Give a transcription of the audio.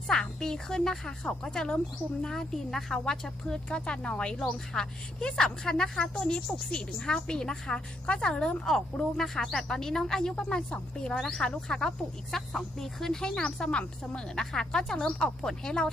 3 ปีขึ้นนะคะ เขาก็จะเริ่มคุมหน้าดินนะคะ วัชพืชก็จะน้อยลงค่ะ ที่สำคัญนะคะ ตัวนี้ปลูก 4-5 ปีนะคะ ก็จะเริ่มออกลูกนะคะ แต่ตอนนี้น้องอายุประมาณ 2 ปีแล้วนะคะ ลูกค้าก็ปลูกอีกสัก 2 ปีขึ้นให้น้ำสม่ำเสมอนะคะ ก็จะเริ่มออกผลให้เรา